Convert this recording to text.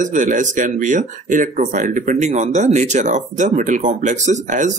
As well as can be a electrophile depending on the nature of the metal complexes as